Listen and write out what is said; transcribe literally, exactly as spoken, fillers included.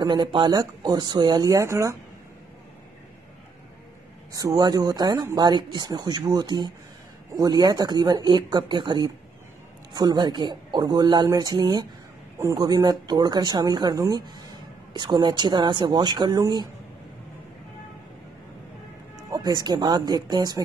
मैंने पालक और सोया लिया है, थोड़ा सुआ जो होता है ना बारीक जिसमें खुशबू होती है वो लिया है, तकरीबन एक कप के करीब फुल भर के। और गोल लाल मिर्च ली है, उनको भी मैं तोड़कर शामिल कर दूंगी। इसको मैं अच्छी तरह से वॉश कर लूँगी और फिर इसके बाद देखते हैं इसमें।